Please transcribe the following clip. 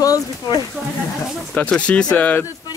Before. That's what she said.